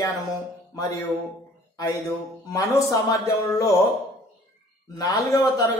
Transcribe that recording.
జ్ఞానము మరియు 5 మనో సామర్థ్యంలో 4వ తరగతి.